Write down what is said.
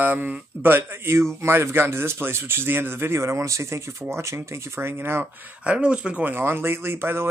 But you might have gotten to this place, which is the end of the video, and I want to say thank you for watching. Thank you for hanging out. I don't know what's been going on lately, by the way.